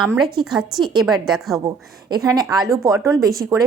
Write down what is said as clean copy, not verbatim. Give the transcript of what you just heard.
আমরা কি খাচ্ছি এবার দেখাবো। এখানে আলু পটল বেশি করে।